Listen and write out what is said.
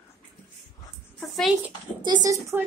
I think this is pretty.